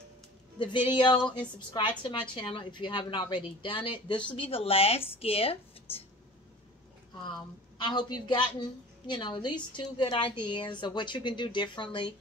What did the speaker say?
the video and subscribe to my channel if you haven't already done it. This will be the last gift. I hope you've gotten, you know, at least two good ideas of what you can do differently.